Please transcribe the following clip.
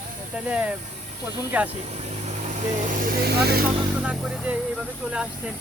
তাহলে প্রসঙ্গে আসি যে এইভাবে তদন্ত না করে যে এইভাবে চলে আসছেন।